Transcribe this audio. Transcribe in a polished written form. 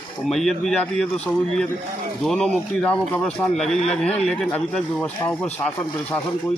और मैयत भी जाती है तो सहूलियत है। दोनों मुक्तिधाम और कब्रिस्तान लगे ही लगे हैं, लेकिन अभी तक व्यवस्थाओं पर शासन प्रशासन कोई।